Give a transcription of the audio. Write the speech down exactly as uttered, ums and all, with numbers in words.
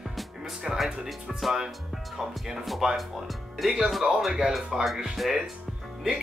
Ihr müsst keinen Eintritt, nichts bezahlen. Kommt gerne vorbei, Freunde. Niklas hat auch eine geile Frage gestellt. Nick.